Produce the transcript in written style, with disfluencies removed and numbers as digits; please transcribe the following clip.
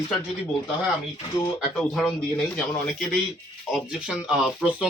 যদি বলতে হয়, আমি একটু একটা উদাহরণ দিয়ে নেই। যেমন অনেকেরই অবজেকশন প্রশ্ন।